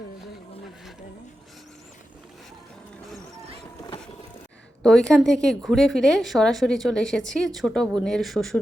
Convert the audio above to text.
তো ওইখান থেকে ঘুরে ফিরে সরাসরি চলে এসেছি ছোট বোনের শ্বশুর।